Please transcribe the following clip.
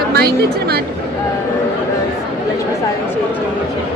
Mic ഇച്ചിരി മാറ്റി. ലക്ഷ്മി സായി ചേച്ചി.